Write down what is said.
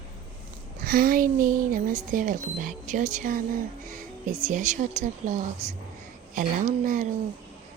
Hi అండి, నమస్తే. Welcome back to your channel Vijaya shorts and blogs. ఎలా ఉన్నారు?